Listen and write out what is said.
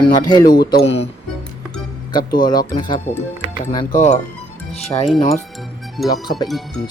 น็อตให้รูตรง กับตัวล็อกนะครับผม จากนั้นก็ใช้น็อตล็อกเข้าไปอีกหนึ่ง